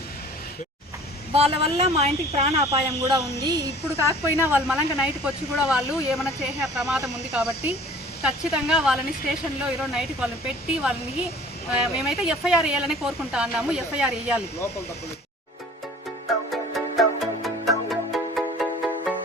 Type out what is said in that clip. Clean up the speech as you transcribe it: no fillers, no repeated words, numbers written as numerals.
వాళ్ళ వల్ల మా ఇంటికి ప్రాణ అపాయం కూడా ఉంది. ఇప్పుడు కాకపోయినా వాళ్ళు మలంక నైట్కి వచ్చి కూడా వాళ్ళు ఏమైనా చేసే ప్రమాదం ఉంది కాబట్టి ఖచ్చితంగా వాళ్ళని స్టేషన్లో ఈరోజు నైట్కి వాళ్ళని పెట్టి వాళ్ళని మేమైతే ఎఫ్ఐఆర్ వేయాలని కోరుకుంటా ఉన్నాము. ఎఫ్ఐఆర్ వేయాలి.